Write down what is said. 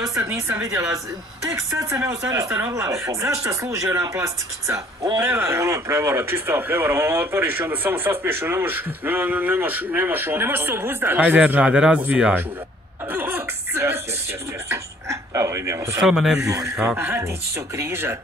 Do sad nisam vidjela, tek sad sam ja u stvari ustanovila zašto služi ona plastikica. Prevara. Ono je prevara, čista prevara, ono otvoriš i onda samo saspiješ i nemaš ono. Ne možeš se obuzdati. Ajde, Ernade, razvijaj. Jes. Evo, idemo Pa Selma ne vidiš kako. Aha, ti ćeš okrižat.